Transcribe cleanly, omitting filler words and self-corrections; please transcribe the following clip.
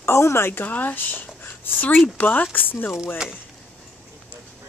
Oh my gosh. $3? No way.